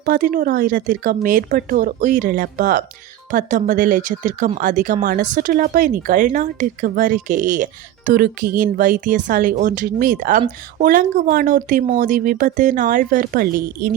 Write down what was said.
11,000த்திற்கும் மேற்பட்டோர் உயிரிழப்பு. 19 லட்சத்திற்கும் அதிகமான சுற்றுலா பயணிகள் நாட்டிற்கு வருகை. துருக்கியின் வைத்தியசாலை ஒன்றின் மீது உலங்கு வானூர்தி மோதி விபத்து, 4 பலி. இனி.